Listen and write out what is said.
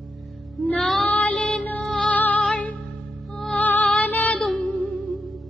நாலு நாள் ஆனதும்.